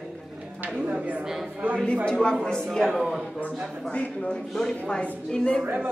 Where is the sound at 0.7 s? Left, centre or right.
Right.